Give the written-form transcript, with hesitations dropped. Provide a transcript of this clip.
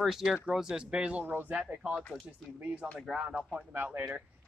First year it grows this basal rosette, they call it, so it's just these leaves on the ground. I'll point them out later.